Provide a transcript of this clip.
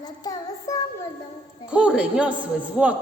To samòlotë. Kurë niosłë złoté.